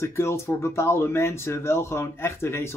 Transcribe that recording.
Cult voor bepaalde mensen wel gewoon echte resultaten.